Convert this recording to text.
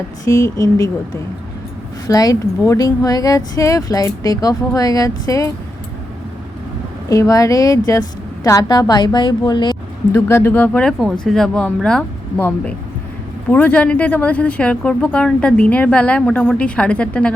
যাচ্ছি ইন্ডিগোতে। Flight boarding হয়ে গেছে, ফ্লাইট টেক অফও হয়ে গেছে। এবারে just tata bye bye বলে দুগ্গা দুগ্গা করে পৌঁছে যাব আমরা বম্বে। পুরো জার্নিটাই তোমাদের সাথে শেয়ার করবো, কারণ এটা দিনের বেলায় মোটামুটি 4:30 নাগাদ।